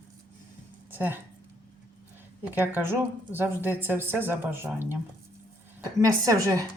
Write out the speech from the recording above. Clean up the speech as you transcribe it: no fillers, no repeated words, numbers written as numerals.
Це, як я кажу, завжди це все за бажанням. М'ясце вже.